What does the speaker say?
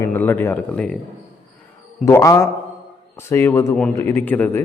நல்லடியார்களே, துஆ செய்வது ஒன்று இருக்கிறது.